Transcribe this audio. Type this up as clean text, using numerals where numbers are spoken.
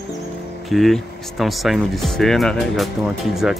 Que estão saindo de cena, né? Já estão aqui.